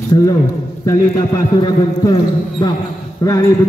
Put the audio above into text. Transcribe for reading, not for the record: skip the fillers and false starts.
Hello. Salita, pass to Ragon, turn back. Rally.